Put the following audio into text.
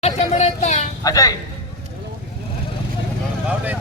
Ajay.